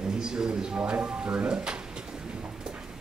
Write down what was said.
And he's here with his wife, Verna.